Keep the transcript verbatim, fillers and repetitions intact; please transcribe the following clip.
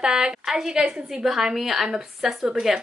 Bag. As you guys can see behind me, I'm obsessed with baguette.